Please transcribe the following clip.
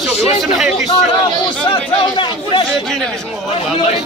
شوفي واسمحي كي.